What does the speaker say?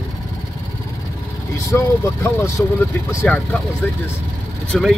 You saw the colors, so when the people see our colors, it's amazing.